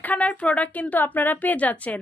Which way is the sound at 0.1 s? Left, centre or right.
Left.